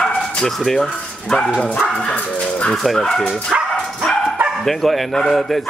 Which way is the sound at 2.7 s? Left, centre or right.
Centre.